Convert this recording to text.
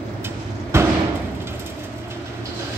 (no speech)